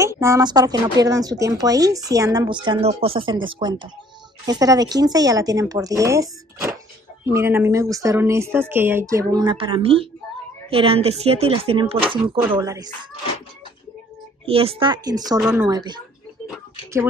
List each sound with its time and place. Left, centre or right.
0.0 s speech: centre
14.4 s speech: centre
16.4 s a sound: centre